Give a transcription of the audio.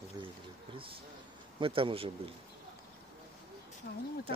Выиграет приз. Мы там уже были. А, ну мы там.